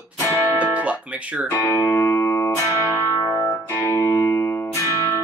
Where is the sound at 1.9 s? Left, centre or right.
Left.